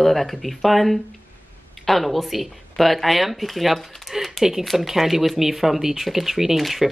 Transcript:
That could be fun. I don't know, we'll see. But I am taking some candy with me from the trick-or-treating trip.